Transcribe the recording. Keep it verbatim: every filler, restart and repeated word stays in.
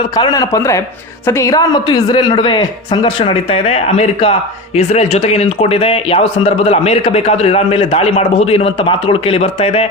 ಕಾರಣ ಏನಪ್ಪ ಅಂದ್ರೆ, ಸದ್ಯ ಇರಾನ್ ಮತ್ತು ಇಸ್ರೇಲ್ ನಡುವೆ ಸಂಘರ್ಷ ನಡೀತಾ ಇದೆ. ಅಮೆರಿಕ ಇಸ್ರೇಲ್ ಜೊತೆಗೆ ನಿಂತ್ಕೊಂಡಿದೆ. ಯಾವ ಸಂದರ್ಭದಲ್ಲಿ ಅಮೆರಿಕ ಬೇಕಾದರೂ ಇರಾನ್ ಮೇಲೆ ದಾಳಿ ಮಾಡಬಹುದು ಎನ್ನುವಂಥ ಮಾತುಗಳು ಕೇಳಿ ಬರ್ತಾ ಇದೆ.